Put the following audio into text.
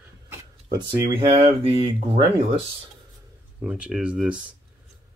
Let's see, we have the Gremulus, which is this